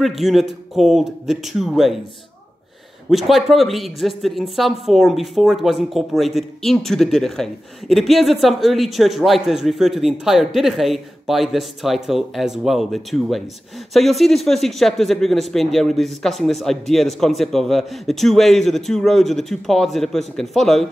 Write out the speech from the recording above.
Unit called the Two Ways, which quite probably existed in some form before it was incorporated into the Didache. It appears that some early church writers refer to the entire Didache by this title as well, the Two Ways. So you'll see these first six chapters that we're going to spend here, we'll be discussing this idea, this concept of the two ways or the two roads or the two paths that a person can follow.